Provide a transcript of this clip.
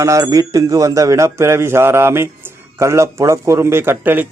மீட்டுங்கு வந்த வினப்பிறவி சாராமே. கள்ளப் புலக்குறும்பை கட்டளி.